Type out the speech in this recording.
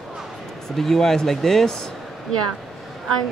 So the UI is like this. Yeah.